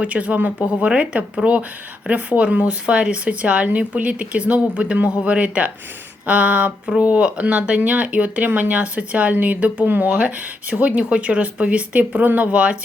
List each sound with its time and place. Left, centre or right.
0.0 s speech: right